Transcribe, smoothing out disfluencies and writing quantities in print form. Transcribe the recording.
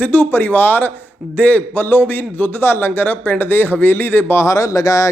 سدھو پریوار دے ولوں وی ددھ دا لنگر پنڈ دے حویلی دے باہر لگایا۔